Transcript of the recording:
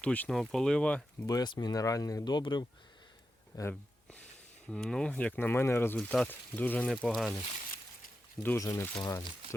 Штучного полива, без мінеральних добрив. Ну, як на мене, результат дуже непоганий. Дуже непоганий.